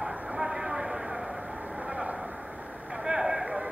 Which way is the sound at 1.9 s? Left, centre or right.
Right.